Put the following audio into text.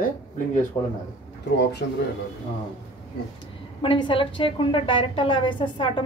Blink చేసుకోవాలన్నది. Through option through వెళ్ళాలి. మనం select చేయకుండా డైరెక్ట్ అలా వేసేస్తే.